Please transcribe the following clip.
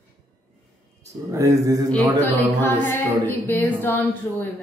So guys, this is not a normal story. Based on true.